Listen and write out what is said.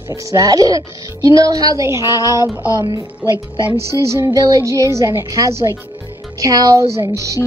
Fix that. You know how they have like fences in villages and it has like cows and sheep.